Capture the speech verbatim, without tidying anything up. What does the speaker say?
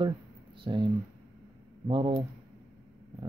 Same model. Uh,